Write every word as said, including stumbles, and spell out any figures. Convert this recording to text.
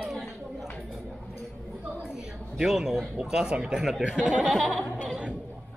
寮のお母さんみたいになってる。